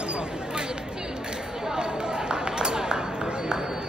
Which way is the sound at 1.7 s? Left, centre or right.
Right.